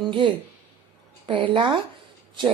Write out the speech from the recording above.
पहला।